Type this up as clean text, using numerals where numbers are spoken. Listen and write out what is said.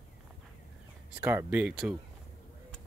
This car big too.